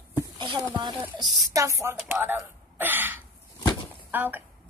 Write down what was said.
I have a lot of stuff on the bottom. Okay.